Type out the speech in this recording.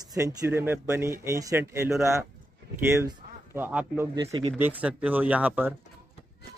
Century में बनी ancient Ellora caves. तो आप लोग जैसे कि देख सकते हो यहाँ पर।